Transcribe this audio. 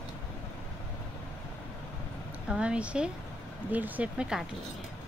अब हम इसे दिल शेप में काट लेंगे।